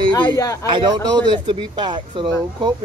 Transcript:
I don't know this to be fact, so don't quote me.